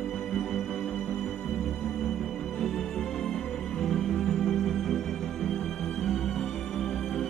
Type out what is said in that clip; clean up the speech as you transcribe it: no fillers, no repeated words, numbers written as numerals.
(no speech)